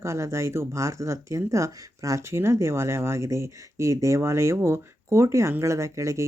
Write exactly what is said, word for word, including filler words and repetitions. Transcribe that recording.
ಕಾಲದ ಇದು ಭಾರತದ ಅತ್ಯಂತ ಪ್ರಾಚೀನ ದೇವಾಲಯವಾಗಿದೆ. ಈ ದೇವಾಲಯವು ಕೋಟೆ ಅಂಗಳದ ಕೆಳಗೆ.